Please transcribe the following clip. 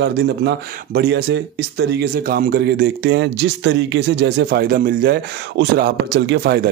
दिन अपना बढ़िया से इस तरीके से काम करके देखते हैं, जिस तरीके से जैसे फ़ायदा मिल जाए उस राह पर चल के फ़ायदा।